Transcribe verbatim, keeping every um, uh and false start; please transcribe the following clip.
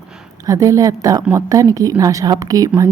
అదేలే అత్త, మొత్తానికి నా షాప్కి మంచి.